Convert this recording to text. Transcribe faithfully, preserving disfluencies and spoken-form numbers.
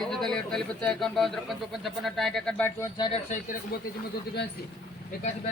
છેતાલીસ, અડતાલીસ, પચાસ, એકાવન, બાવન, ત્રેપન, ચોપન, છપ્પન, અઠ્ઠાઠ, એકાવન, બાર, ચોવન, સાઠ, અડસઠ, સિત્તેર, બોતેર, ચુમ્મોતેર, એંસી, એકાસી.